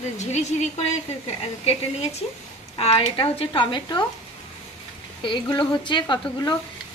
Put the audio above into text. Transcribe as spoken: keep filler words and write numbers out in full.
ঝিরি ঝিরি করে কেটে নিয়েছি। আর এটা হচ্ছে টমেটো, এগুলো হচ্ছে কতগুলো।